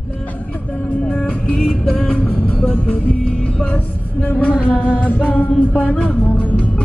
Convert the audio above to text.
Mahabang panahon.